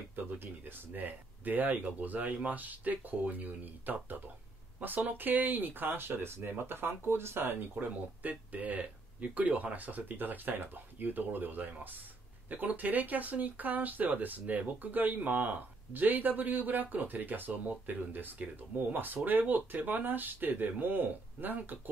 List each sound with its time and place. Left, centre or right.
0.1 s speech: right
7.8 s speech: right
8.2 s speech: right